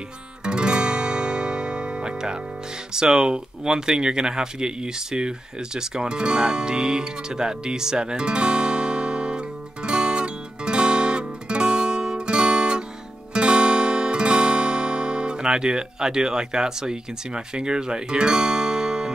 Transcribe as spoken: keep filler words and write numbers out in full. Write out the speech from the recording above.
Like that. So one thing you're gonna have to get used to is just going from that D to that D seven. And I do it I do it like that so you can see my fingers right here. And